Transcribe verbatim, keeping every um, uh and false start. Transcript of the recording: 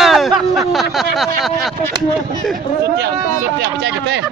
សុទ្ធជាសុទ្ធជាបច្ចេកទេស។